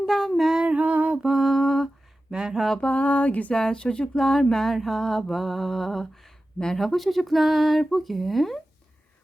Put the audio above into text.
Merhaba. Merhaba güzel çocuklar, merhaba. Merhaba çocuklar. Bugün